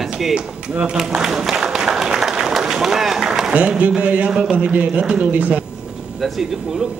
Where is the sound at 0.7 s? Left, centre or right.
Right.